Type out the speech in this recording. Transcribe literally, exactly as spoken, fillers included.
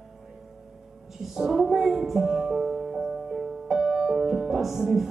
Ci sono momenti che passano in